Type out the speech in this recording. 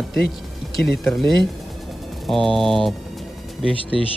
2 litrli. Hop, 5 ta.